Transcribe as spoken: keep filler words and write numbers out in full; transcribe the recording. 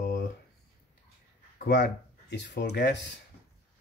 Quad is for gas.